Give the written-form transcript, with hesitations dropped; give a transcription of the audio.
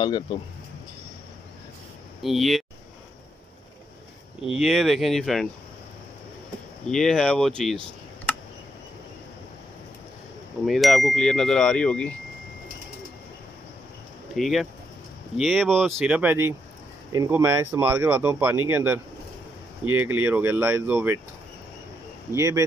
करता हूँ। ये देखें जी फ्रेंड, ये है वो चीज़। उम्मीद है आपको क्लियर नज़र आ रही होगी। ठीक है, ये वो सिरप है जी, इनको मैं इस्तेमाल करवाता हूँ पानी के अंदर। ये क्लियर हो गया लाइजोविट। ये।